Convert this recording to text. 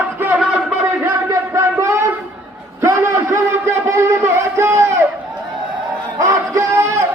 আজকে রাজবাড়ী রেলগেট প্রাঙ্গণ জনসমুদ্রে পরিণত হয়েছে। আজকে।